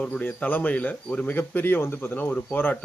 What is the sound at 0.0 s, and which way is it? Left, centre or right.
Speech, centre.